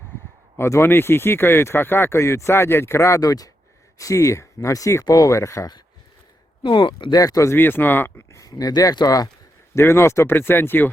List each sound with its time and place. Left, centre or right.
0.5 s speech: left
3.2 s speech: left
3.9 s speech: left
5.0 s speech: left
7.2 s speech: left
7.5 s speech: left
8.3 s speech: left
9.7 s speech: left
10.3 s speech: left